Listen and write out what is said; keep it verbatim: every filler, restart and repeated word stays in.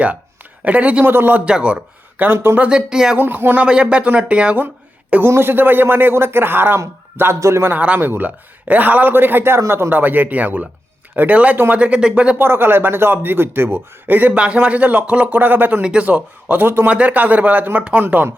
এটা রীতিমতো লজ্জাকর। কারণ তোমরা যে টিয়াগুন খোনা ভাইয়া, বেতনের টিয়াগুন, এগুন হচ্ছে যে ভাইয়া মানে এগুলো একের হারাম, জাত জলি মানে হারাম এগুলা। এ হালাল করে খাইতে পারো না তোমরা ভাইয়া এই টিয়াগুলা। এটা লাই তোমাদেরকে দেখবে যে পরকালে মানে জবাবদিহি করতে হইব। এই যে মাসে মাসে যে লক্ষ লক্ষ টাকা বেতন নিতেছো, অথচ তোমাদের কাজের বেলায় তোমরা ঠন ঠন।